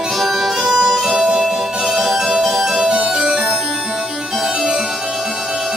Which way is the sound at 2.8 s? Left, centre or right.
Centre.